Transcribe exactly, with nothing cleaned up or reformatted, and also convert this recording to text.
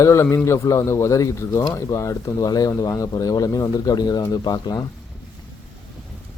வலையில உள்ள மீன்களை ஃபுல்லாக வந்து உதறிக்கிட்டு இருக்கோம். இப்போ அடுத்து வந்து வலையை வந்து வாங்க போகிறோம். எவ்வளோ மீன் வந்திருக்கு அப்படிங்கிறத வந்து பார்க்கலாம்.